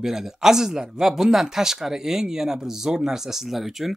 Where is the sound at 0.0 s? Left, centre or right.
Centre.